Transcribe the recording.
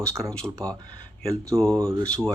ಒಂದು ಸ್ವಲ್ಪ ಹೆಲ್ತು.